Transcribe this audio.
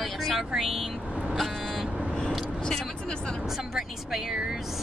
Yeah, sour cream. Shannon, what's in the Southern? Some Britney Spears.